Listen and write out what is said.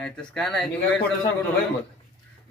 नाही, तसं काय नाही. तू मी काय खोटं सांगतो होय गैरसमज करू नको. मग?